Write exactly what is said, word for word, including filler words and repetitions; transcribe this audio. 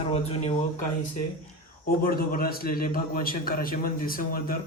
सर्वात जुने व काहीसे ओबडधोबड असलेले भगवान शंकराचे मंदिर संवर्धन.